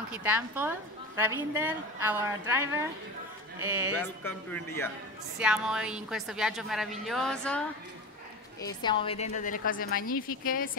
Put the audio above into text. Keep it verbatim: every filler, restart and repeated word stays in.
Monkey Temple, Ravinder, our driver. E Welcome to India. Siamo in questo viaggio meraviglioso e stiamo vedendo delle cose magnifiche.